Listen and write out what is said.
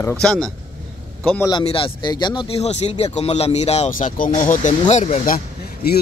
Roxana, ¿cómo la miras? Ya nos dijo Silvia cómo la mira, o sea, con ojos de mujer, ¿verdad? Y